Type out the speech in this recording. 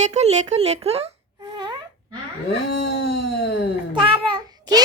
লেখো লেখো লেখো। কি?